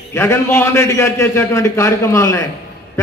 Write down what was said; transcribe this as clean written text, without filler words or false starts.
జగన్మోహన్ రెడ్డి గారు చేసేటువంటి కార్యక్రమాలని.